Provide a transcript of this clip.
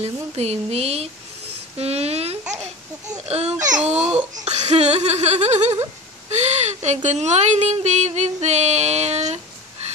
Alam mo, baby. Hmm? Opo. Good morning, baby bear.